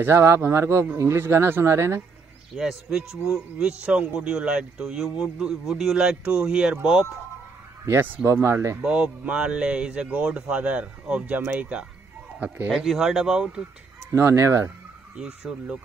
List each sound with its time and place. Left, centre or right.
0.0 s speech: right
2.5 s speech: centre
7.8 s speech: right
8.8 s speech: centre
12.7 s speech: centre
14.1 s speech: right
15.1 s speech: centre